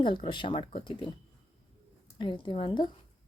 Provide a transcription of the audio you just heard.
Single crochet ಮಾಡ್ಕೋತಿದ್ದೀನಿ. ಈ ರೀತಿ ಒಂದು.